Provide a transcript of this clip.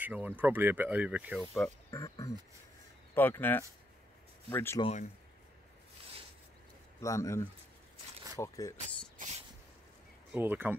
And probably a bit overkill, but bug net, ridgeline, lantern, pockets, all the